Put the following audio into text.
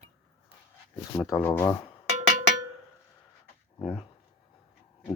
Jest metalowa. Nie?